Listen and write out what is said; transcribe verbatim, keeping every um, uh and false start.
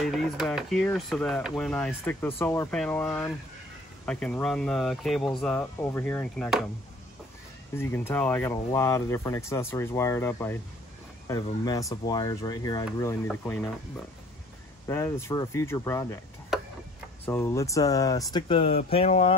These back here so that when I stick the solar panel on, I can run the cables up over here and connect them. As you can tell, I got a lot of different accessories wired up. I, I have a mess of wires right here I really need to clean up, but that is for a future project. So let's uh, stick the panel on.